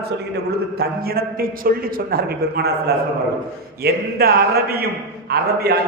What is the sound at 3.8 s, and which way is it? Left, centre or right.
A man's voice, right.